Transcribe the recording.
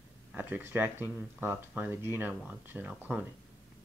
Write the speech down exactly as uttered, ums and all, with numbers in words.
After extracting, I'll have to find the gene I want and I'll clone it.